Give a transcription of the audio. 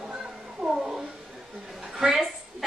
Chris.